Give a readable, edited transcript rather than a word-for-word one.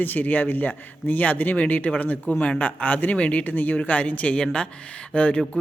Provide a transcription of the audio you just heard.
ശരിയാവില്ല. നീ അതിന് വേണ്ടിയിട്ട് ഇവിടെ നിൽക്കുകയും വേണ്ട, അതിന് വേണ്ടിയിട്ട് നീ ഒരു കാര്യം ചെയ്യണ്ട. രുക്കു.